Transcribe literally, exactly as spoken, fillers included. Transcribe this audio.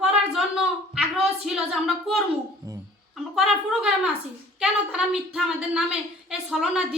করার জন্য আগ্রহ ছিল যে আমরা করবো, আমরা করার প্রোগ্রামে আছি, কেন তারা মিথ্যা আমাদের নামে এই ছলনা?